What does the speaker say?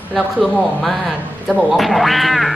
แล้วคือหอมมาก จะบอกว่าหอมจริงๆ